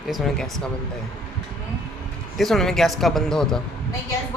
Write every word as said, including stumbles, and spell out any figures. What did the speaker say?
तेच म्हणून गॅस का बंद आहे? तेच म्हणून मी गॅस का बंद होतं? नाही, गॅस.